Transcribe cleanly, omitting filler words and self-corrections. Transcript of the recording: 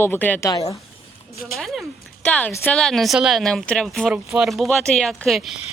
Виглядає. Зеленим? Так, зеленим, зеленим треба фарбувати як.